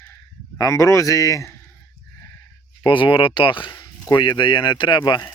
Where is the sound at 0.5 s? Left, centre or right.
Left.